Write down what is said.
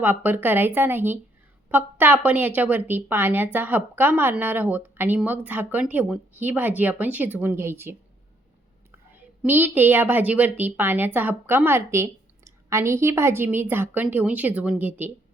वापर करायचा नाही. फक्त आपण याच्यावरती पाण्याचा हपका मारणार आहोत आणि मग झाकण ठेवून ही भाजी आपण शिजवून घ्यायची. मी इथे या भाजीवरती पाण्याचा हपका मारते आणि ही भाजी मी झाकण ठेवून शिजवून घेते.